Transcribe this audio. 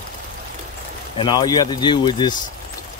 And all you have to do is just